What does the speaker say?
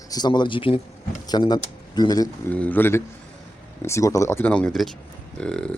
Sis lambaları GP'nin kendinden düğmeli, röleli, sigortalı, aküden alınıyor direkt.